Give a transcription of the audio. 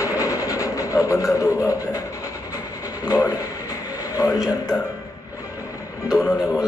अपन का दो बाप है, गॉड और जनता। दोनों ने बोला।